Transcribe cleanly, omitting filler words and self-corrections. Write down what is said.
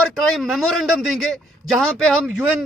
Crime memorandum देंगे, जहां पे हम यूएन।